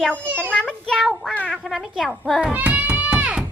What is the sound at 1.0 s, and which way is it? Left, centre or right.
Speech, centre.